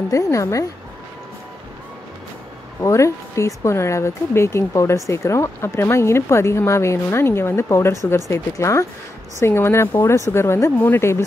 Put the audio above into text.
வந்து நாம் ஒரு டீஸ்பூன் அளவுக்கு பேக்கிங் பவுடர் சேர்க்குறோம். அப்புறமா இனிப்பு அதிகமாக வேணும்னா நீங்கள் வந்து பவுடர் சுகர் சேர்த்துக்கலாம். ஸோ இங்கே வந்து நான் பவுடர் சுகர் வந்து 3 டேபிள்